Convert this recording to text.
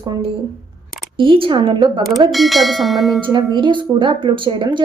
ఈ ఛానల్లో భగవద్గీతకు సంబంధించిన వీడియోస్ కూడా అప్లోడ్ చేయడం.